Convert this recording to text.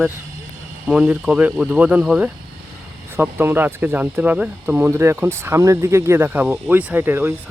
মন্দির কবে উদ্বোধন হবে সব তোমরা আজকে জানতে পারবে। তো মন্দিরে এখন সামনের দিকে গিয়ে দেখাবো, ওই সাইডের ওই।